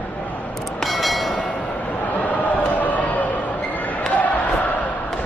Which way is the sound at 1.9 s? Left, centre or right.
Left.